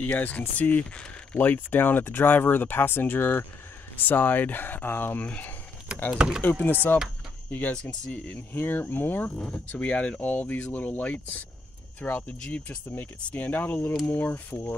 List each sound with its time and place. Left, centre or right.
0.0 s speech: left
6.1 s speech: centre
6.4 s speech: left
7.7 s speech: centre
8.5 s speech: left